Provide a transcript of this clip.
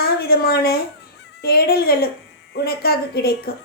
விதமான தேடல்களும் உனக்காக கிடைக்கும்.